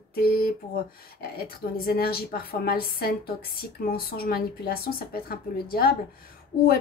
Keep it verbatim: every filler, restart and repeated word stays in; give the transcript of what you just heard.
Pour être dans des énergies parfois malsaines, toxiques, mensonges, manipulations, ça peut être un peu le diable. Ou elle